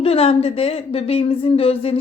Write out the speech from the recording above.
Bu dönemde de bebeğimizin gözlerini